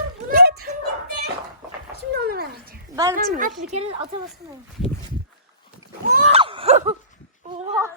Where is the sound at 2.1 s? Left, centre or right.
Right.